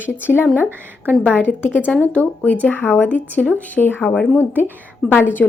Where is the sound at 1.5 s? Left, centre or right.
Left.